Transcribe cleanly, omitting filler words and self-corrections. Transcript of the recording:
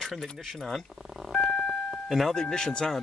Turn the ignition on, and now the ignition's on.